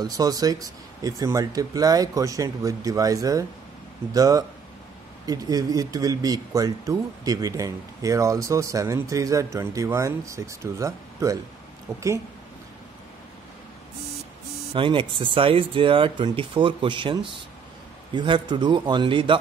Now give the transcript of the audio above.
Also 6. If you multiply quotient with divisor, it will be equal to dividend. Here also 7 3s are 21, 6 2s are 12. Okay. Now in exercise there are 24 questions. You have to do only the